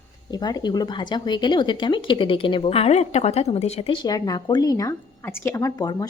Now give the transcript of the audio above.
এবার এগুলো ভাজা হয়ে গেলে ওদেরকে আমি খেতে ডেকে নেব। আরও একটা কথা তোমাদের সাথে শেয়ার না করলেই না, আজকে আমার বরমশাই।